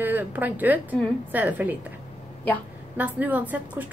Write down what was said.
Planter ut, så er det for lite. Nesten uansett hvor